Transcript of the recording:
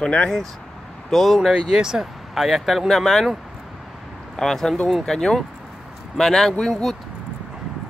Personajes, todo una belleza. Allá está una mano avanzando un cañón. Maná Winwood.